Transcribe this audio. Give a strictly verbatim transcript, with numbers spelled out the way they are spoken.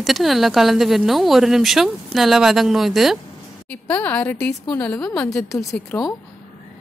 சேர்த்துட்டு நல்லா கலந்து விடணும். ஒரு நிமிஷம் நல்லா வதங்கணும் இது. இப்போ அரை டீஸ்பூன் அளவு மஞ்சத்தூள் சேர்க்குறோம்.